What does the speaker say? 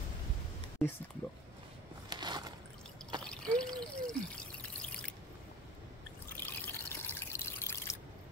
Basic.